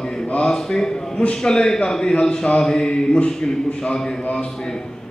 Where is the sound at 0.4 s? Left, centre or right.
Centre.